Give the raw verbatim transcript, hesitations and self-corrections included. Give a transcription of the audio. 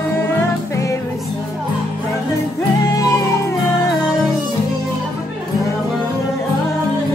Favorite song. When you play.